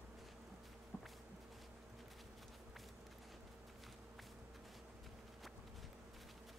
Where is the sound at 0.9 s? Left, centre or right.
Left.